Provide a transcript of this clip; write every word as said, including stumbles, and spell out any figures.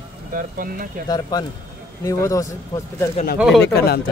दर्पण ना क्या? दर्पण नहीं, वो तो हॉस्पिटल का नाम, क्लिनिक का नाम था।